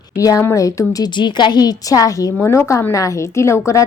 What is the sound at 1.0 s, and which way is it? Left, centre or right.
A woman's voice, left.